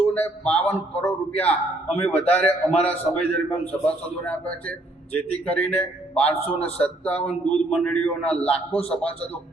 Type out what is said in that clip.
252 કરોડ રૂપિયા અમે વધારે અમારા સમય દરમિયાન સભાસદોને આપ્યા છે, જેથી કરીને 1257 દૂધ મંડળીઓના લાખો સભાસદો.